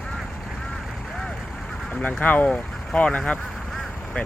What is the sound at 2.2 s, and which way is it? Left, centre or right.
Speech, left.